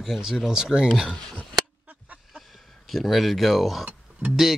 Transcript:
I can't see it on screen. Getting ready to go dig.